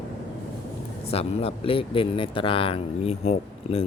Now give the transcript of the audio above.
สำหรับเลขเด่นในตารางมี 6 1